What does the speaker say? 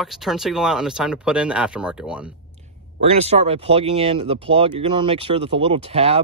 Turn signal out, and it's time to put in the aftermarket one. We're gonna start by plugging in the plug. You're gonna wanna make sure that the little tab